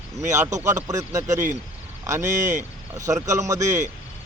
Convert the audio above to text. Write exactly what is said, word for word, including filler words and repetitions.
मी आटोकाट प्रयत्न करीन आणि सर्कलमध्ये.